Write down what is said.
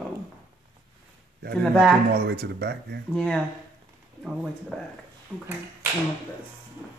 In the back. Came all the way to the back, yeah. Yeah, all the way to the back. Okay, and look at this.